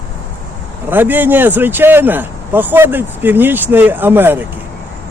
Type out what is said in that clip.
Робінія звичайна походить з Північної Америки.